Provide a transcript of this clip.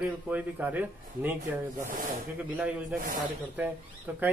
कोई भी कार्य नहीं किया जा सकता है, क्योंकि बिना योजना के कार्य करते हैं तो कहीं।